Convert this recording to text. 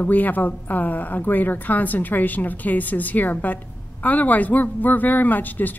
We have a greater concentration of cases here, but otherwise we're very much distributed.